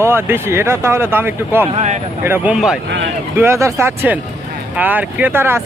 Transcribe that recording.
ও দেশি, এটা তাহলে দাম একটু কম। এটা বোম্বাই 2000 চাচ্ছেন। আর ক্রেতারা।